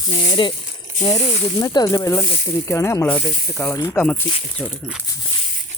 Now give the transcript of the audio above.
നേരെ നേരെ ഇരുന്നിട്ട് അതിൽ വെള്ളം കെട്ടി നിൽക്കുകയാണെങ്കിൽ നമ്മളതെടുത്ത് കളഞ്ഞ് കമത്തി വെച്ച് കൊടുക്കണം.